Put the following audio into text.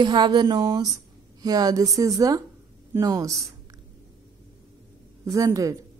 You have the nose here. This is the nose, isn't it?